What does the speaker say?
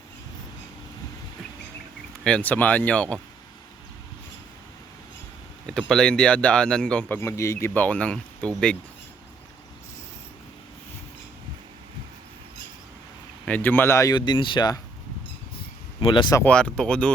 Ayun, samahan niyo ako. Ito pala yung dinadaanan ko pag mag-iigib ako ng tubig. Medyo malayo din siya mula sa kwarto ko doon.